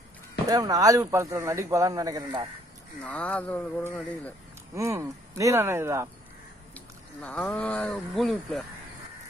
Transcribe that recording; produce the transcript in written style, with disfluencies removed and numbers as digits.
நான் ஹாலிவுட் படத்துல நடிக்க போலான்னு நினைக்கிறேன்டா. நான் அதில் கூட நடிக்கல. நீ என்ன இதா? நான் பாலிவுட்ல.